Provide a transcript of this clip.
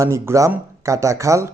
Manigram, Katakhal,